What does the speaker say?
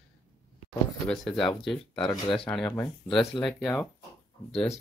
ତ ଏବେ ସେ ଯାଉଛି ତାର ଡ୍ରେସ୍ ଆଣିବା ପାଇଁ। ଡ୍ରେସ୍ लेके आओ, ଡ୍ରେସ୍।